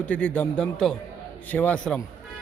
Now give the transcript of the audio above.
ધમધમતો સેવાશ્રમ.